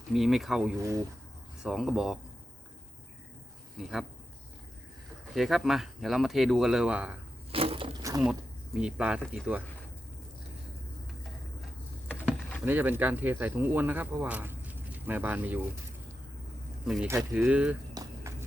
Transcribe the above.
มีไม่เข้าอยู่สองกระบอก นี่ครับ โอเคครับมา เดี๋ยวเรามาเทดูกันเลยว่า ทั้งหมดมีปลาสักกี่ตัว วันนี้จะเป็นการเทใส่ถุงอ้วนนะครับ เพราะว่าแม่บ้านไม่อยู่ ไม่มีใครถือ